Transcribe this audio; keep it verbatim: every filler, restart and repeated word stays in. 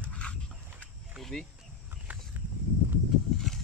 Ubi.